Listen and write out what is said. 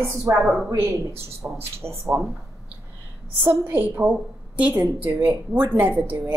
This is where I got a really mixed response to this one. Some people didn't do it, would never do it.